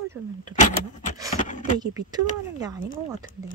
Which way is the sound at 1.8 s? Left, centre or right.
Centre.